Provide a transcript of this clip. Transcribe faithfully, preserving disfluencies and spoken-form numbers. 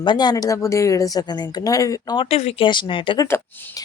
ഞാനിടുന്ന പുതിയ വീഡിയോസൊക്കെ നിങ്ങൾക്ക് നോട്ടിഫിക്കേഷനായിട്ട് കിട്ടും.